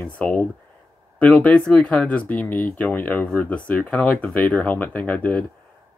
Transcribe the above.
Sold. But it'll basically kind of just be me going over the suit, kind of like the Vader helmet thing I did.